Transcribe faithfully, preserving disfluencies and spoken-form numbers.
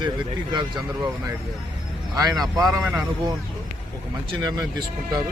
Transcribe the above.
వ్యక్తి కాదు చంద్రబాబు నాయుడు గారు. ఆయన అపారమైన అనుభవంతో ఒక మంచి నిర్ణయం తీసుకుంటారు.